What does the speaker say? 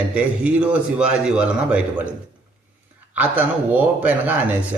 అంటే హీరో శివాజీ వలన బయటపడింది. అతను ఓపెన్గా అనేసాడు.